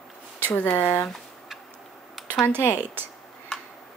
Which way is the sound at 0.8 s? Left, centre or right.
Left.